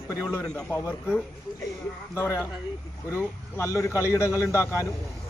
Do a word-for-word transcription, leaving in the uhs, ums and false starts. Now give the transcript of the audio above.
താല്പര്യമുള്ളവരുണ്ട്. അപ്പോൾ അവർക്ക് എന്താ പറയുക, ഒരു നല്ലൊരു കളിയിടങ്ങൾ ഉണ്ടാക്കാനും.